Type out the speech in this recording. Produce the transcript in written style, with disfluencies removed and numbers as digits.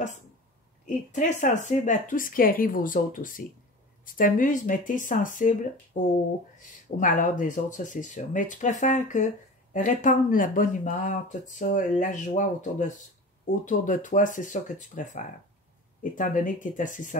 Et très sensible à tout ce qui arrive aux autres aussi. Tu t'amuses, mais tu es sensible au malheur des autres, ça c'est sûr. Mais tu préfères que répandre la bonne humeur, tout ça, la joie autour de toi, c'est ça que tu préfères, étant donné que tu es assez sensible.